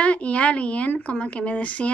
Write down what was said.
Y alguien como que me decía.